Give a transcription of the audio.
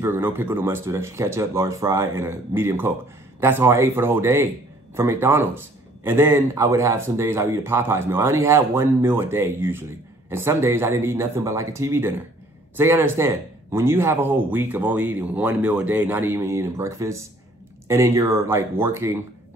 No pickle, no mustard, extra ketchup, large fry, and a medium Coke. That's all I ate for the whole day from McDonald's. And then I would have some days I would eat a Popeyes meal. I only had one meal a day usually. And some days I didn't eat nothing but like a TV dinner. So you gotta understand, when you have a whole week of only eating one meal a day, not even eating breakfast, and then you're like working